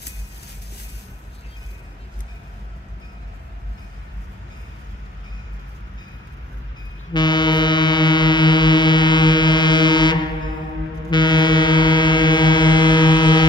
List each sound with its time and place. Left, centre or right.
7.1 s music: centre
11.1 s ship: centre